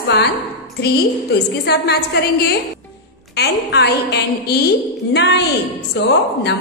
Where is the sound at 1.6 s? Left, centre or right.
Left.